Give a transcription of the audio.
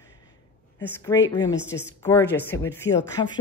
This great room is just gorgeous. It would feel comfortable.